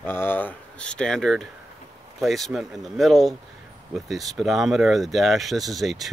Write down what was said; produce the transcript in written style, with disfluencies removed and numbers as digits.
Standard placement in the middle with the speedometer, the dash. This is a